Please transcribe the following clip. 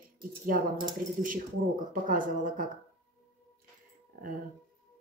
И я вам на предыдущих уроках показывала, как